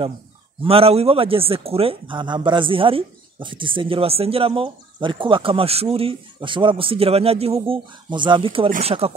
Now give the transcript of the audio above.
Malawi bo bageze kure, nta ntambara zihari, bafite isengero basengeramo, bari kubaka amashuri bashobora gusigira abanyagihugu. Mozambique bari gushaka.